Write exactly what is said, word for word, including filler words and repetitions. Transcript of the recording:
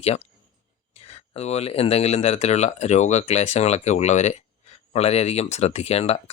അതുപോലെ എന്തെങ്കിലും തരത്തിലുള്ള രോഗക്ലേശങ്ങളൊക്കെ ഉള്ളവരെ വളരെയധികം ശ്രദ്ധിക്കേണ്ട.